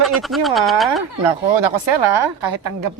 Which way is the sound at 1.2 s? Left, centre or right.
Right.